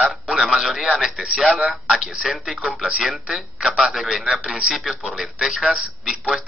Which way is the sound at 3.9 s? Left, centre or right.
Centre.